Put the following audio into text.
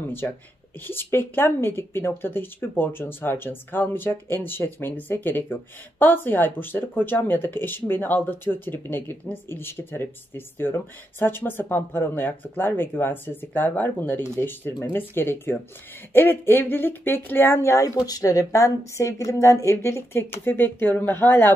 Kalmayacak. Hiç beklenmedik bir noktada hiçbir borcunuz harcınız kalmayacak. Endişe etmenize gerek yok. Bazı yay burçları kocam ya da eşim beni aldatıyor tribine girdiniz. İlişki terapisti istiyorum. Saçma sapan paranoyaklıklar ve güvensizlikler var. Bunları iyileştirmemiz gerekiyor. Evet, evlilik bekleyen yay burçları. Ben sevgilimden evlilik teklifi bekliyorum ve hala